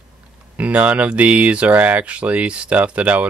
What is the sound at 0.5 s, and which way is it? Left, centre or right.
Speech, centre.